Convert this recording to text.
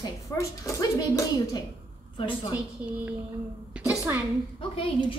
Take first. Which Beyblade you take? First I'm one. Taking this one. Okay, you.